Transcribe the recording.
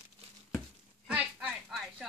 Alright. So.